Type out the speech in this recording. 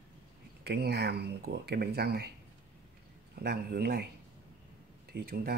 Cái ngàm của cái bánh răng này nó đang hướng này thì chúng ta.